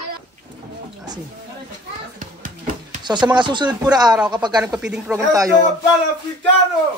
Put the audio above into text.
Kasi. So sa mga susunod po na araw, kapag nagpa-feeding program tayo, Pan-Africano!